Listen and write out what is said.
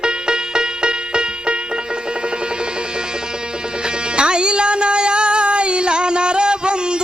আইলা না, আইলা না রে বন্ধু।